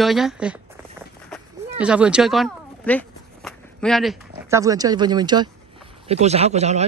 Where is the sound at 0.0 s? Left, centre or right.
Centre.